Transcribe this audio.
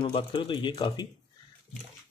में बात करें तो ये काफ़ी।